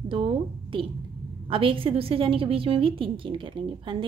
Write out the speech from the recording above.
2 3। अब एक से दूसरे जाली के बीच में भी 3 चेन कर लेंगे। फंदे।